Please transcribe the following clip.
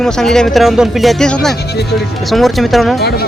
किंमत सांगलेली आहे मित्रांनो. दोन पिल्ले आहेत तेच ना समोरचे मित्रांनो.